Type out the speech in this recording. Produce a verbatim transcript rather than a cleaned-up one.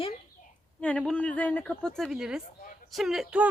Yani bunun üzerine kapatabiliriz. Şimdi tohum